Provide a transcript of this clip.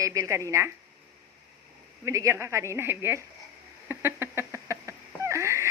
Ibiel kanina? Binigyan ka kanina, Ibiel?